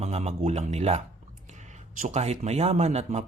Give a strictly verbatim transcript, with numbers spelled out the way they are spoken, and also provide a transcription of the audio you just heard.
Mga magulang nila. So kahit mayaman at